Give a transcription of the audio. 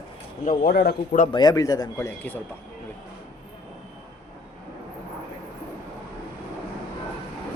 ಅಂದರೆ ಓಡಾಡೋಕ್ಕೂ ಕೂಡ ಭಯ ಬೀಳ್ತದೆ ಅಂದ್ಕೊಳ್ಳಿ ಅಕ್ಕಿ ಸ್ವಲ್ಪ ನೋಡಿ.